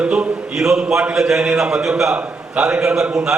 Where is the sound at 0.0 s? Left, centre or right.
Centre.